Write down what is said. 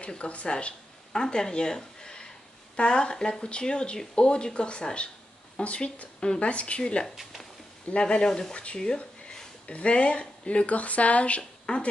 Le corsage intérieur par la couture du haut du corsage. Ensuite, on bascule la valeur de couture vers le corsage intérieur.